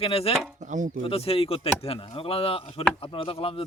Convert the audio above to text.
কিনেছে, ও তো সেই করতে পারছে না। আমি বললাম যে, শরীফ আপনার কথা বললাম যে।